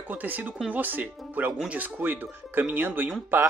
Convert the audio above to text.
Acontecido com você, por algum descuido, caminhando em um parque.